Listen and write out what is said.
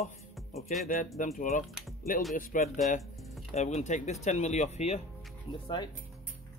Off. Okay, there, them two are off. Little bit of spread there. We're going to take this 10 milli off here on this side.